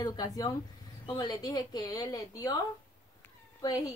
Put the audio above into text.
Educación, como les dije que él les dio, pues.